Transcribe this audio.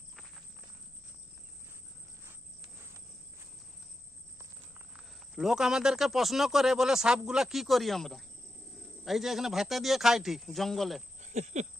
লোক আমাদেরকে প্রশ্ন করে, বলে সাপগুলা কি করি আমরা? এই যে এখানে ভাতে দিয়ে খাই ঠিক জঙ্গলে।